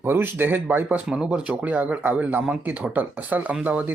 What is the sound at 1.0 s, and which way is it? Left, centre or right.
Speech, centre.